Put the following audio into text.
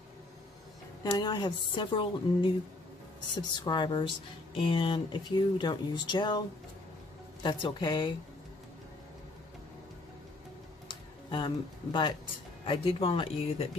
Now I know I have several new subscribers, and if you don't use gel, that's okay. But I did want to let you that